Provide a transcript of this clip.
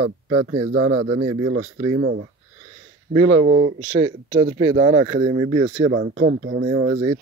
15 dana da nije bilo streamova. Bilo je ovo 4-5 dana kad je mi bio sjeban komp, ali nema veze i.